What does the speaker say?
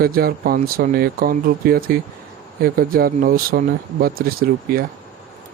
1551 રૂપિયાથી 1932 રૂપિયા.